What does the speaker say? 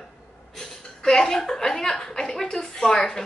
Wait, I think we're too far from.